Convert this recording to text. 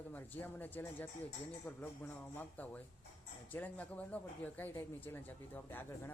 તમારે જે મને ચેલેન્જ આપી હોય, જેની ઉપર બ્લોગ બનાવવા માંગતા હોય, ચેલેન્જમાં ખબર ન પડતી હોય કઈ ટાઈપની ચેલેન્જ આપી, તો આપણે આગળ ઘણા.